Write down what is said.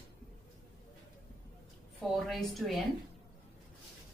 4 raised to n.